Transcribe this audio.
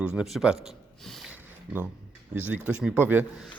Różne przypadki. No, jeżeli ktoś mi powie,